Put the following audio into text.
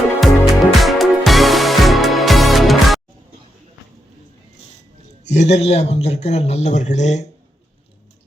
எதிரில் வந்திருக்கிற நல்லவர்களே.